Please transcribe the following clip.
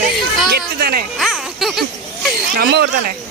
கெத்து தானே, நம்ம ஊர் தானே.